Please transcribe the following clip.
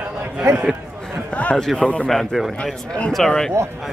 How's your Pokemon doing? It's all right.